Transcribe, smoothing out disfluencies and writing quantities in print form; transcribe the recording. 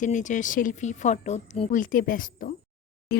নিজের selfie photo তুলতে ব্যস্ত।